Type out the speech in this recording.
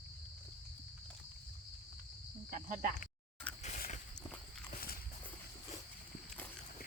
มันกัดฮอดดัก